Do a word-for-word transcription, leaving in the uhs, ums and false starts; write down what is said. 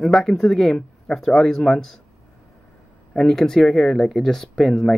And back into the game after all these months. And you can see right here, like, it just spins nice.